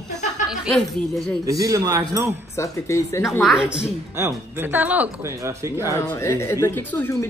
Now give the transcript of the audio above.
Enfim. Ervilha, gente. Ervilha não arde, não? Sabe o que que é isso? Não arde? É, Você tá louco? Eu achei que arde. Não, é daqui que surgiu o milho.